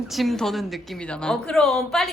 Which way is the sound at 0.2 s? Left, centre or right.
Centre.